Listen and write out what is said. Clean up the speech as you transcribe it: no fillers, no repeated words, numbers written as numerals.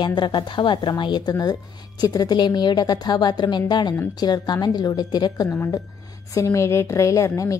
കേന്ദ്ര കഥാപാത്രമായി എത്തുന്നത്. ചിത്രത്തിലെ മിയയുടെ കഥാപാത്രം എന്താണെന്നും ചിലർ കമന്റിലൂടെ തിരക്കുന്നുമുണ്ട്. സിനിമയുടെ ട്രെയിലറിന്.